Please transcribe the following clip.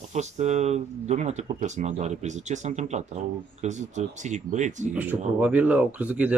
A fost dominată copios în a doua repriză. Ce s-a întâmplat? Au căzut psihic băieții? Nu știu, probabil au crezut că e de